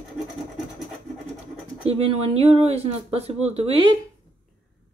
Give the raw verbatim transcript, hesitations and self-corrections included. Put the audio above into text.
Even one euro is not possible to win.